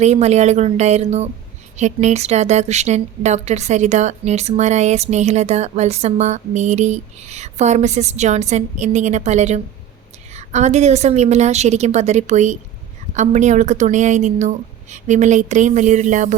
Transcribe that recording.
മലയാളികളുണ്ടായിരുന്നു. Head nurse Radhakrishnan, doctor Saritha, നഴ്സുമാരായ Snehalatha, Valsamma, Mary, pharmacist Johnson എന്നിങ്ങനെ പലരും. ആദ്യ ദിവസം വിമല ശരിക്കും പതറിപ്പോയി. അമ്മിണി അവൾക്ക് തുണയായി നിന്നു. വിമല ഇത്രയും വലിയൊരു ലാബ്.